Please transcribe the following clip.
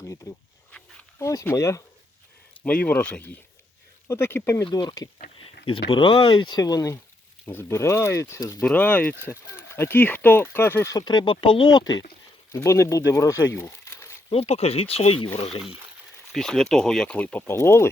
Літрів. Ось мої врожаї. Отакі помідорки. І збираються вони, збираються, збираються. А ті, хто каже, що треба полоти, бо не буде врожаю, ну покажіть свої врожаї. Після того, як ви попололи.